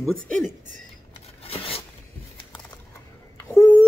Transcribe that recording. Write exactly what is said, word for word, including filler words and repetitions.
What's in it?